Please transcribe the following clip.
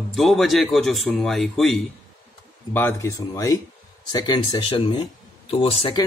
2 बजे को जो सुनवाई हुई, बाद की सुनवाई सेकेंड सेशन में, तो वो सेकेंड।